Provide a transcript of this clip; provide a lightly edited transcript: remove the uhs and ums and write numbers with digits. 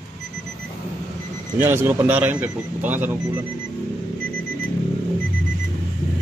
Unya na siguro pandara yun, kay butangan sa kulang.